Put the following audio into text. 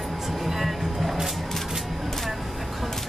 A conference.